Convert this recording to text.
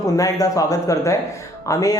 पुन्हा एकदा स्वागत करतोय. आम्ही.